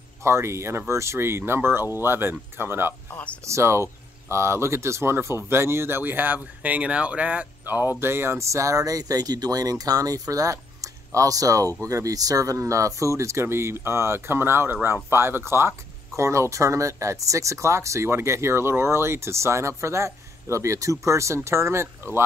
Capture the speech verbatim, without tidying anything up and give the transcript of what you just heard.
Party anniversary number eleven coming up. Awesome. So uh, look at this wonderful venue that we have hanging out at all day on Saturday. Thank you, Dwayne and Connie, for that. Also, we're gonna be serving uh, food is gonna be uh, coming out around five o'clock. Cornhole tournament at six o'clock, so you wanna get here a little early to sign up for that. It'll be a two-person tournament. A lot.